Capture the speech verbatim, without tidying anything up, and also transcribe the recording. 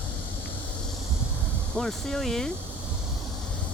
오늘 수요일.